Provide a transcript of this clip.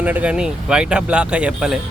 అన్నాడు కానీ వైటా బ్లాకా చెప్పలే.